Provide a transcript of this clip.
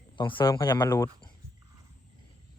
ต้องเสริมเขาอย่ามาหลุด